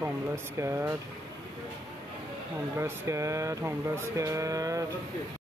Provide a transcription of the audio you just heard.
Homeless cat, homeless cat, homeless cat.